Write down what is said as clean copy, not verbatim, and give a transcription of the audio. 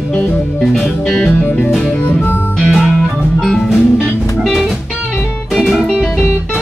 (no speech)